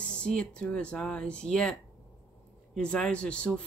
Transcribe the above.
See it through his eyes, yet his eyes are so